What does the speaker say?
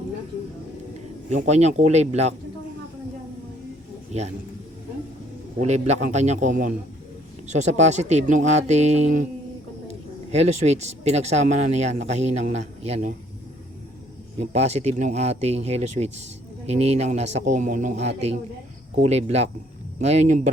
Yung kanyang kulay black, yan. Kulay black ang kanyang common. So sa positive nung ating hello switch, pinagsama na niya, nakahinang na. Yan, oh. Yung positive ng ating hello switch, hininang na sa common ng ating kulay black. Ngayon yung